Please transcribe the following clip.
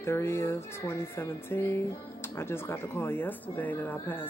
30th, 2017. I just got the call yesterday that I passed.